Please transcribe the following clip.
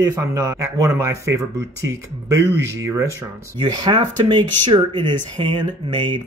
If I'm not at one of my favorite boutique bougie restaurants. You have to make sure it is handmade.